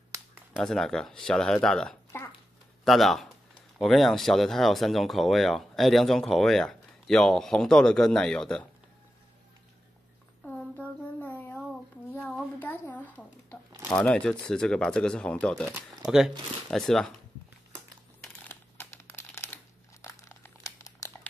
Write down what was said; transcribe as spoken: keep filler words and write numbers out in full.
那是哪个？小的还是大的？大。大的啊！我跟你讲，小的它有三种口味哦，哎，两种口味啊，有红豆的跟奶油的。红豆跟奶油我不要，我比较喜欢红豆。好，那你就吃这个吧，这个是红豆的。OK，来吃吧。